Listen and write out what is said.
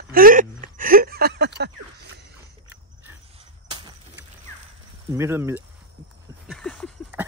मिठो।